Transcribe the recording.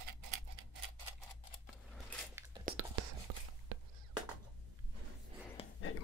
Let's do it the same like this. Yeah, you